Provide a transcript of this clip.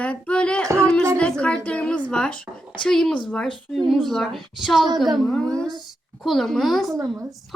Böyle önümüzde hazırladık. Kartlarımız var. Çayımız var, suyumuz var, şalgamımız, kolamız, Kolamız.